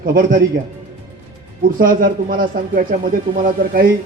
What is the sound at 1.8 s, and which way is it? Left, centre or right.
Speech, right.